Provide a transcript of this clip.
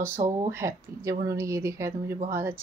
So happy जब उन्होंने ये दिखाया तो मुझे बहुत अच्छा।